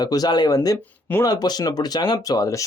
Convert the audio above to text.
குசாலே வந்து மூணாவது பொசிஷனை பிடிச்சாங்க. ஸோ அதில்